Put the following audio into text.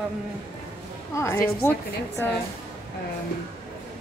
Здесь вся Вот коллекция.